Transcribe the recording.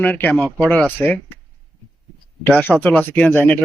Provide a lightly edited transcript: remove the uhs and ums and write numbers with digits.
Camcorder আছে, এটা সচল আছে কিনা জানি না।